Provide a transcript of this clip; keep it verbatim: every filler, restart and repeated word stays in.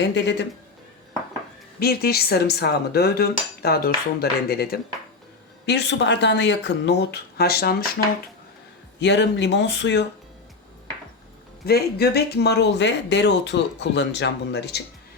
Rendeledim. Bir diş sarımsağımı dövdüm. Daha doğrusu onu da rendeledim. Bir su bardağına yakın nohut, haşlanmış nohut, yarım limon suyu ve göbek marul ve dereotu kullanacağım bunlar için.